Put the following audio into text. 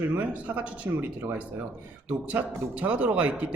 추출물, 사과 추출물이 들어가 있어요. 녹차가 들어가 있기